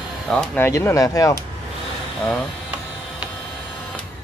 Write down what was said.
Đó, nè dính rồi nè, thấy không? Đó.